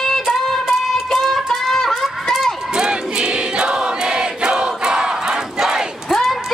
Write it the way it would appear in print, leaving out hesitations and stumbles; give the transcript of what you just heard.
同盟強化反対。軍事同盟強化反対。軍事。